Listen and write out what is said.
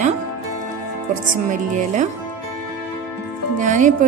കുറച്ച് മല്ലിയില. ഞാനിപ്പോൾ